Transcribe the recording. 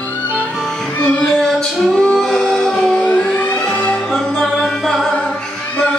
Le Atua o le malamalama.